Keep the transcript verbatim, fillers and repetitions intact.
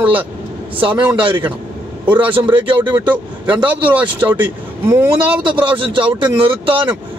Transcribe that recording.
സമയമുണ്ടായിരിക്കണം. ഒരു പ്രാവശ്യം ബ്രേക്ക് ചവിട്ടി വിട്ടു, രണ്ടാമത്തെ പ്രാവശ്യം ചവിട്ടി, മൂന്നാമത്തെ പ്രാവശ്യം ചവിട്ടി നിർത്താനും.